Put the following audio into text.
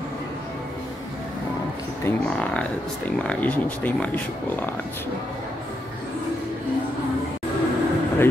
Aqui tem mais, gente, tem mais chocolate. Olha.